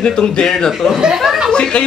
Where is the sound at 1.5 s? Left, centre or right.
Left.